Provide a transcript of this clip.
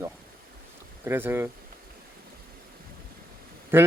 그래서 별.